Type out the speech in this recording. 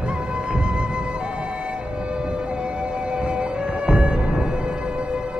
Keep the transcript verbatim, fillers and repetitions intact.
(no speech)